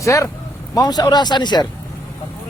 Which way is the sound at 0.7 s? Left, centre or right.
Left.